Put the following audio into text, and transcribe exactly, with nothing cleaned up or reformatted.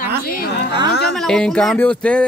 Sí, yo me la voy a comer. En cambio ustedes.